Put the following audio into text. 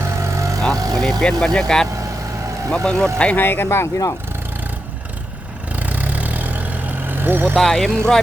อ่ะ มื้อนี้เปลี่ยนบรรยากาศ มาเบิ่งรถไถไฮ่กันบ้างพี่น้อง คูโบต้า M100